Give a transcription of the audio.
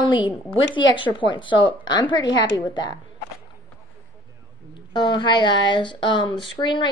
Lead with the extra point, so I'm pretty happy with that. Hi guys. The screen right